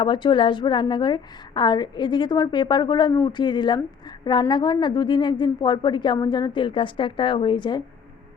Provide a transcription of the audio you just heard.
আবার চলে আসবো রান্নাঘরে। আর এদিকে তোমার পেপারগুলো আমি উঠিয়ে দিলাম। রান্নাঘর না দুদিন একদিন পর পরই কেমন যেন তেল কাজটা একটা হয়ে যায়।